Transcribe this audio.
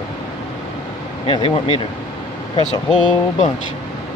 Yeah, they want me to press a whole bunch.